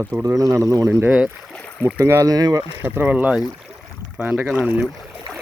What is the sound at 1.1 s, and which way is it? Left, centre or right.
Speech, centre.